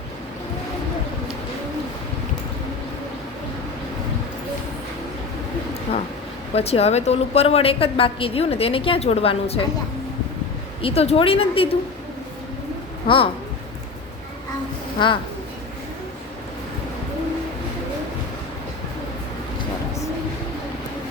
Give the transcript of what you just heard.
હા, પછી હવે તો ઓલું પરવળ એક જ બાકી રહ્યું ને, તેને ક્યાં જોડવાનું છે? એ તો જોડી નથી દીધું. હા હા, સરસ.